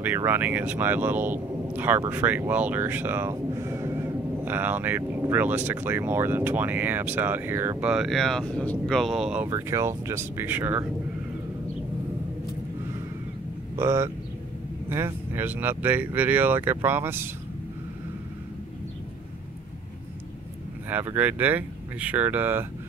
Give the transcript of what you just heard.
Be running is my little Harbor Freight welder, so I'll need realistically more than 20 amps out here, but yeah, go a little overkill just to be sure. But yeah, here's an update video like I promised. Have a great day. Be sure to